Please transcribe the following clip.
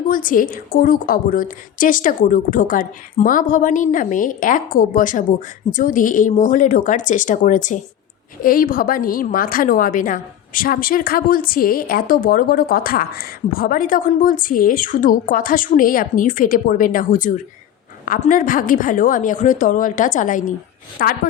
বলছে, করুক অবরোধ, চেষ্টা করুক ঢোকার, মা ভবানীর নামে এক কোপ বসাবো যদি এই মহলে ঢোকার চেষ্টা করেছে। এই ভবানী মাথা নোয়াবে না। শামশের খাঁ বলছে, এত বড় বড় কথা। ভবানী তখন বলছে, শুধু কথা শুনেই আপনি ফেটে পড়বেন না হুজুর, আপনার ভাগ্যি ভালো আমি এখনও তরোয়ালটা চালাইনি। তারপর।